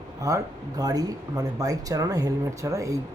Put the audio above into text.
আর গাড়ি মানে বাইক চালানো হেলমেট ছাড়া এই।